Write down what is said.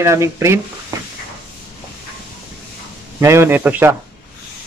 Naming print. Ngayon, ito siya.